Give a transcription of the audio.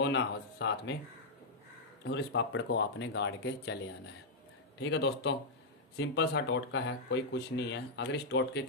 ना हो साथ में, और इस पापड़ को आपने गाड़ के चले आना है। ठीक है दोस्तों, सिंपल सा टोटका है, कोई कुछ नहीं है। अगर इस टोटके।